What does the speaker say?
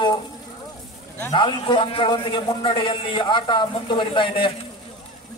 4 ಅಂಕಗಳೊಂದಿಗೆ ಮುನ್ನಡೆಯಲ್ಲಿ ಆಟ ಮುಂದುವರಿತಾ ಇದೆ.